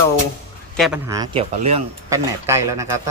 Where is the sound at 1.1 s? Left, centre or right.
Centre.